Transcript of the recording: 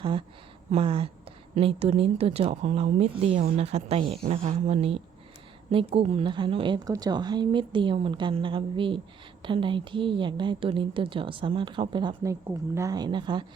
คะ มาในตัวเน้นตัวเจาะของเราเม็ดเดียวนะคะ แตกนะคะวันนี้ ในกลุ่มนะคะน้องเอสก็เจาะให้เม็ดเดียวเหมือนกันนะคะพี่ๆท่านใดที่อยากได้ตัวเน้นตัวเจาะสามารถเข้าไปรับในกลุ่มได้นะคะ